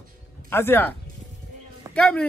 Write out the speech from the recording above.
Asia. Kemi.